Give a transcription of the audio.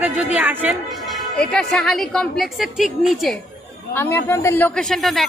যদি আসেন, এটা শাহআলী কমপ্লেক্সের ঠিক নিচে। আমি আপনাদের লোকেশনটা।